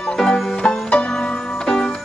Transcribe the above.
(no speech)